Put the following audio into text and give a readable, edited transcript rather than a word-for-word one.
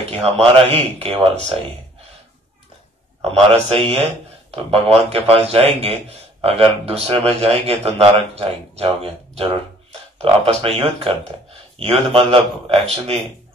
कि हमारा ही केवल सही है, हमारा सही है तो भगवान के पास जाएंगे, अगर दूसरे में जाएंगे तो नरक जाओगे जरूर। तो आपस में युद्ध करते हैं। युद्ध मतलब एक्चुअली।